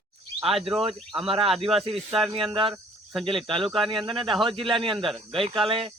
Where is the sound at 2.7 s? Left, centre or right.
Centre.